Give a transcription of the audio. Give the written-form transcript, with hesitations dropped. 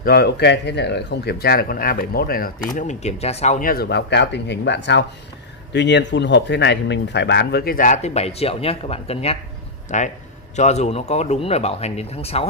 Rồi ok, thế là không kiểm tra được con A71 này rồi, tí nữa mình kiểm tra sau nhé, rồi báo cáo tình hình bạn sau. Tuy nhiên full hộp thế này thì mình phải bán với cái giá tới 7 triệu nhé, các bạn cân nhắc. Đấy, cho dù nó có đúng là bảo hành đến tháng 6.